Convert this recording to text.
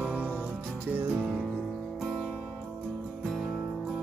To tell you.